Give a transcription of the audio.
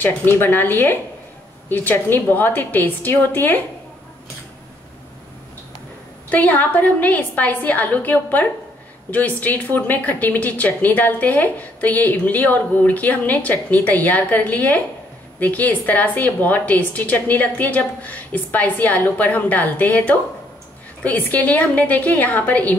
चटनी बना ली है। ये चटनी बहुत ही टेस्टी होती है। तो यहाँ पर हमने स्पाइसी आलू के ऊपर जो स्ट्रीट फूड में खट्टी मीठी चटनी डालते हैं, तो ये इमली और गुड़ की हमने चटनी तैयार कर ली है। देखिए इस तरह से ये बहुत टेस्टी चटनी लगती है जब स्पाइसी आलू पर हम डालते हैं। तो इसके लिए हमने देखिए यहाँ पर।